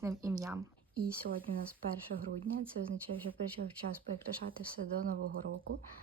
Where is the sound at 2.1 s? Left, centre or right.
Right.